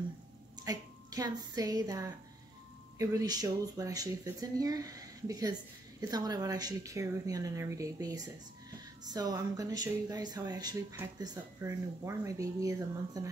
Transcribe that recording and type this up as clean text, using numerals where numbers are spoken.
I can't say that it really shows what actually fits in here because it's not what I would actually carry with me on an everyday basis. So I'm going to show you guys how I actually pack this up for a newborn. My baby is a month and a